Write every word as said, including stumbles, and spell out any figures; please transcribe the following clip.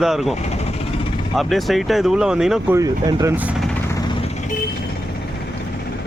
தான் இருக்கும். அப்படியே ஸ்ட்ரைட்டாக இது உள்ளே வந்தீங்கன்னா கோயில் என்ட்ரன்ஸ்.